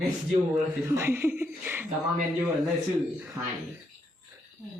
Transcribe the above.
แมนยูแล้วพี่น้อง กลับมาแมนยูเลยซื้อให้